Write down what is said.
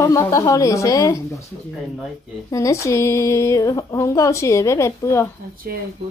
Mà tao họ lì xe nó chỉ không có gì bé bé bữa.